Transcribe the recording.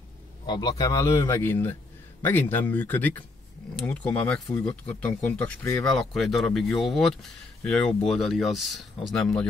Ablakemelő megint nem működik. Múltkor már megfújgattam kontaktsprével, akkor egy darabig jó volt, úgyhogy a jobb oldali az nem nagyon.